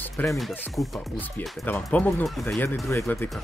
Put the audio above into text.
Spremni da skupa uspijete, da vam pomognu i da jedni druge gledaju kako